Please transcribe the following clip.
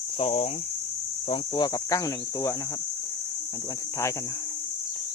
สองตัวกับกั้งหนึ่งตัวนะครับ มาดูอันสุดท้ายกันนะ